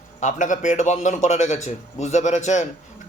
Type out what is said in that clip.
আপনাকে পেট বন্ধন করে রেখেছে, বুঝতে পেরেছেন?